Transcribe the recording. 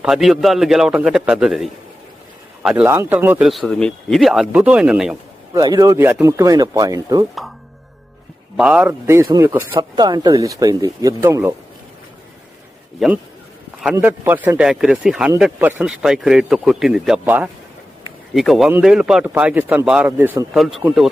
10 యుద్ధాలు గెలవటం కంటే పెద్దది అది. అది లాంగ్ టర్మ్లో తెలుస్తుంది మీకు. ఇది అద్భుతమైన నిర్ణయం. ఇప్పుడు ఐదవది అతి ముఖ్యమైన పాయింట్, భారతదేశం యొక్క సత్తా అంటే తెలిసిపోయింది యుద్ధంలో. 100% యాక్యురసీ, 100% స్ట్రైక్ రేట్తో కొట్టింది దెబ్బ. ఇక 100 ఏళ్ల పాటు పాకిస్తాన్ భారతదేశం తలుచుకుంటే.